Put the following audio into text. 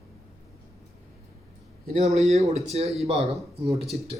ഇനി നമ്മൾ ഈ ഒടിച്ച ഈ ഭാഗം ഇങ്ങോട്ട് ചുറ്റുക.